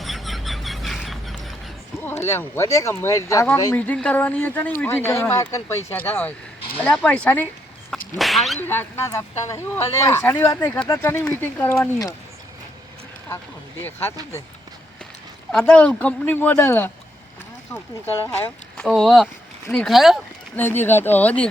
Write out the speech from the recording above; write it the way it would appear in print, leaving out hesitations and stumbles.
ઓ અલ્યા, ઊંઘવા દે કે મરી આ કોક મીટિંગ કરવાની હતી ને, મીટિંગ કરવાની. મારકન પૈસા જા હોય. એટલે આ પૈસાની આવી રાતના સપ્તાહ નહીં ઓલે. પૈસાની વાત નહીં કરતા, ચની મીટિંગ કરવાની હે. આ કોણ દેખાતો જ નહીં. આ તો કંપની મોડલ હે. આ કંપની કલર આવ્યો. ઓહો, દેખાયો નહીં દેખાતો હવે.